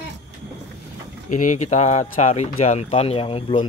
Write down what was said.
Ini kita cari jantan yang belum.